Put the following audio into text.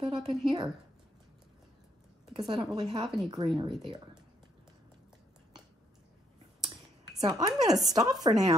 Bit up in here because I don't really have any greenery there. So I'm going to stop for now.